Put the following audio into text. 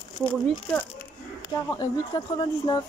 Pour 8,99.